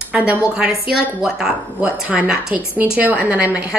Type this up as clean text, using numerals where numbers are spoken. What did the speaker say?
And then we'll kind of see like what time that takes me to. And then I might head